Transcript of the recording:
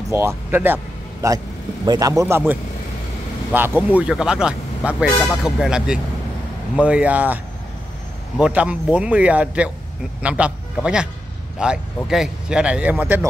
Vỏ rất đẹp. Đây, 18 4 30. Và có mui cho các bác rồi. Bác về các bác không cần làm gì. Mời 140 triệu 500 các bác nhá. Đấy, ok, xe này em test nổ.